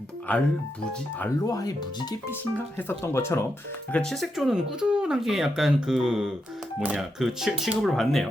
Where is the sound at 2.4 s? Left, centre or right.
Left.